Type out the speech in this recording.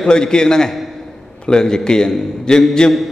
ភ្លើងចង្គៀងហ្នឹងឯង ភ្លើងចង្គៀងយើង។